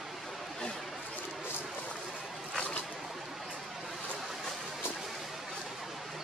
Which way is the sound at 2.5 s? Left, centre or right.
Left.